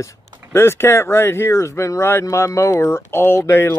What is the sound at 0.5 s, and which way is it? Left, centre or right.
Speech, left.